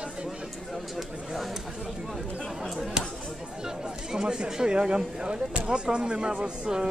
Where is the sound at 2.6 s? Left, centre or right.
Centre; by 6.5 s right.